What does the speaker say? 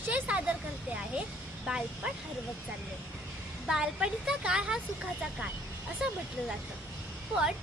विषय सादर करते आहे, बालपण हरवत चालले. बालपणीचा काळ हा सुखाचा काळ असं म्हटलं जातं, पण.